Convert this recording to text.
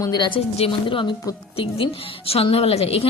মন্দির আছে, যে মন্দিরেও আমি প্রত্যেক দিন সন্ধ্যাবেলা যাই। এখানে।